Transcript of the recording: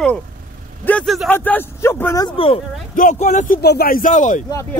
Bro. This is utter stupidness, bro. Don't call a supervisor, boy.